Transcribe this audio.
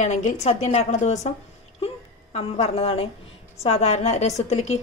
ആണെങ്കിൽ സദ്യ ഉണ്ടാക്കുന്ന ദിവസം അമ്മ പറഞ്ഞതാണ്, സാധാരണ രസത്തിലേക്ക്.